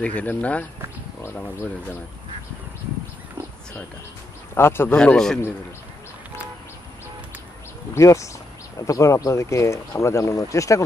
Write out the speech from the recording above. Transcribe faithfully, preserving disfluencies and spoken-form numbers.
দেখলেন না, ওর আমার বোনের জামাই ছয়টা। আচ্ছা, ধন্যবাদ। ভিউয়ার্স, এতক্ষণ আপনাদেরকে আমরা জানানোর চেষ্টা।